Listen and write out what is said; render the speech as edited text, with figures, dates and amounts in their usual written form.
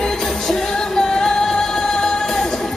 Tonight.